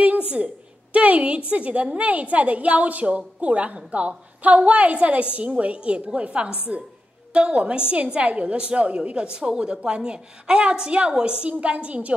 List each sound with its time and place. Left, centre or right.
0.9 s a woman's voice: right